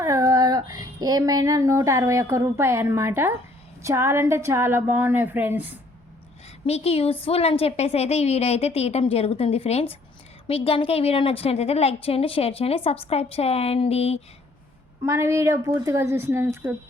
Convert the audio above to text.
ఏమైనా 161 రూపాయి అనమాట. చాలా అంటే చాలా బాగున్నాయి ఫ్రెండ్స్. మీకు యూస్ఫుల్ అని చెప్పేసి అయితే ఈ వీడియో అయితే తీయటం జరుగుతుంది ఫ్రెండ్స్. మీకు కనుక ఈ వీడియో నచ్చినట్లయితే లైక్ చేయండి, షేర్ చేయండి, సబ్స్క్రైబ్ చేయండి. మన వీడియో పూర్తిగా చూసినందుకు.